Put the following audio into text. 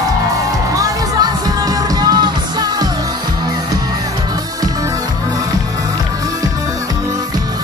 Мы обязательно вернемся!